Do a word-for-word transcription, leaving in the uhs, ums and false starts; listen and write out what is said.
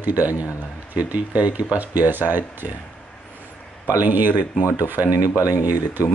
Tidak nyala. Jadi kayak kipas biasa aja. Paling irit mode fan ini, paling irit. Cuma